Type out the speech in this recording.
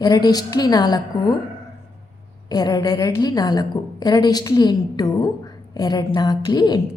ಎರಡೆಷ್ಟ್ಲಿ ನಾಲ್ಕು, ಎರಡೆರಡ್ಲಿ ನಾಲ್ಕು, ಎರಡೆಷ್ಟ್ಲಿ ಎಂಟು, ಎರಡು ನಾಲ್ಕಲಿ ಎಂಟು.